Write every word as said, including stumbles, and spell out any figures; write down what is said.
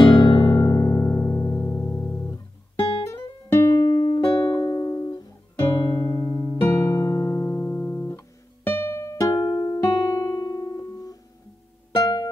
(no speech)